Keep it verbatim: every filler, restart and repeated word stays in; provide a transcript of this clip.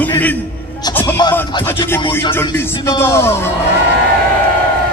국민 천만 가족이 모인 줄 믿습니다.